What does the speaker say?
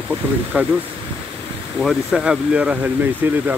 طريق القادوس، وهذه ساعة باللي راه الماء يسيل.